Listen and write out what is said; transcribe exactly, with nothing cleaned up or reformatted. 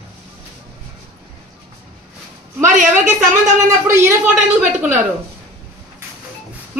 మరి ఎవరికి సంబంధం లేనప్పుడు ఈయన ఫోటో ఎందుకు పెట్టుకున్నారు?